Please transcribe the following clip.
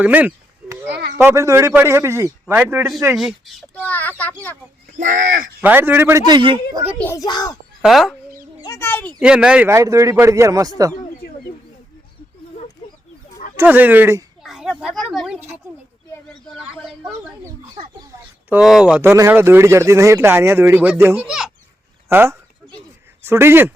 નહીં તો પેલી દોરડી પડી છે બીજી, વ્હાઈટ દોરડી જોઈએ. તો આ કાપી નાખો. ના. વ્હાઈટ દોરડી પડી જોઈએ. ઓકે, પી જાઓ. હા, એ નહીં, વ્હાઈટ દોરડી પડી યાર મસ્ત. ચો થઈ દોરડી? અરે ભાઈ, પણ મોઈન ખેંચીને લઈ. તો વાંધો નહીં, હેડો. દોરડી જડતી નહીં એટલે આની આ દોરડી બધ દેવું. હા, છૂટી ગઈ ને?